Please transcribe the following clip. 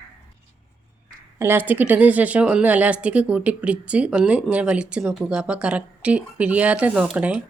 Elastic ഇട്ടതിന് ശേഷം ഒന്ന് അലാസ്റ്റിക് കൂട്ടി പിടിച്ച് ഒന്ന് ഇങ്ങനെ വലിച്ചു നോക്കുക. അപ്പോൾ കറക്റ്റ് പിരിയാതെ നോക്കണേ.